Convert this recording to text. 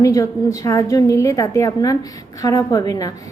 আপনি সাহায্য নিলে তাতে আপনার খারাপ হবে না।